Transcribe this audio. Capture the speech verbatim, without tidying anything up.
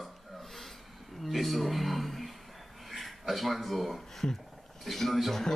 Ja. Ich so, hm. Ich meine so, ich bin doch nicht auf dem